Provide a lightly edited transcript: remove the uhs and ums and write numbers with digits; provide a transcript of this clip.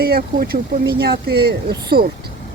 Я хочу поміняти сорт.